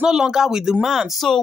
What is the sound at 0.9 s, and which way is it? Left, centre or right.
Speech, centre.